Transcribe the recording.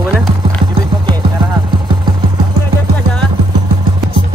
Mana? Di poket sekarang. Aku nak jalan lah.